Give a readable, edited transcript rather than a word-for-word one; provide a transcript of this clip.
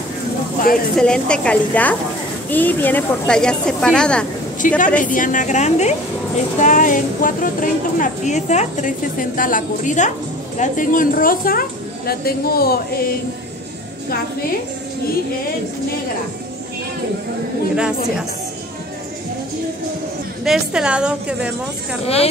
De excelente calidad y viene por talla separada. Sí, chica, mediana, grande. Está en 4.30 una pieza, 3.60 la corrida. La tengo en rosa, la tengo en café y en negra. Gracias. De este lado que vemos, Carla.